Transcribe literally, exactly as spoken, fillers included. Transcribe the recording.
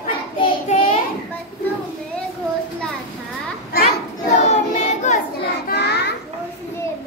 पत्ते थे। पत्तों में घोंसला था। पत्तों में घोंसला था। घोंसले।